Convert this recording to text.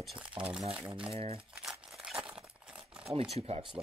On that one there. Only 2 packs left.